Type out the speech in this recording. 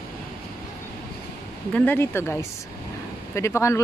Ganda dito, guys. Pwede pa.